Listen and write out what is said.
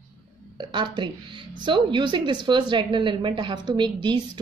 R3. So using this first diagonal element, I have to make these